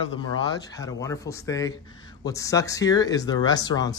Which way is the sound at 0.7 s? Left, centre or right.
Centre.